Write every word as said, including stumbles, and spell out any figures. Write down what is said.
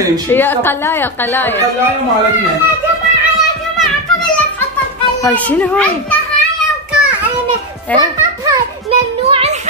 نمشي. يا قلايه قلايه. القلايه مالتنا. يا جماعة يا جماعة قبل لا تحط القلايه. هاي شنو هاي؟ عندنا هاي القائمة فقط هاي ممنوع.